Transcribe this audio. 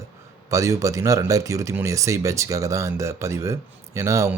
பதிவு பார்த்திங்கன்னா 2023 எஸ்ஐ பேட்சுக்காக தான் இந்த பதிவு. ஏன்னா அவங்க